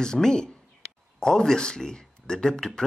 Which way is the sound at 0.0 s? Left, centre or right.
Centre.